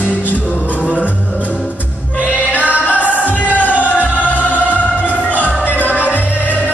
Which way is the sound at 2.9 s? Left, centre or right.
Left.